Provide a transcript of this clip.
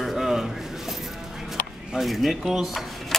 All your nickels.